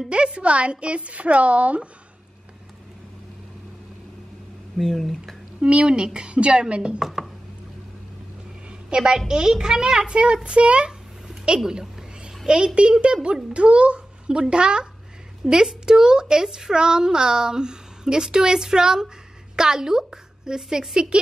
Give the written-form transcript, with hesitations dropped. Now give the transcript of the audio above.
This one is from Munich, Germany. এবার এইখানে আছে হচ্ছে এগুলো, এই তিনটে Buddha. This two is from Kaluk, Sikkim.